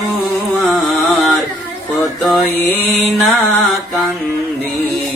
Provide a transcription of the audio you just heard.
আর কতই না কান্দি।